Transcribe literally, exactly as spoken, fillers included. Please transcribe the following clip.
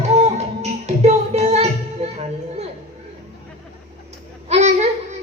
โอ้ ดุเดือด ไม่ทันแล้ว อะไรฮะ